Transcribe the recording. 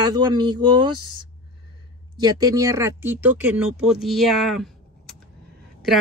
Amigos, ya tenía ratito que no podía.